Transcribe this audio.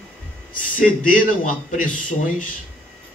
Cederam a pressões.